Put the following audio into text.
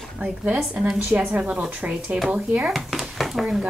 Like this, and then she has her little tray table here. We're gonna go